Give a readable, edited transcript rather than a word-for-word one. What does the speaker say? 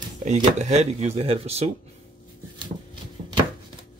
And you get the head. You can use the head for soup.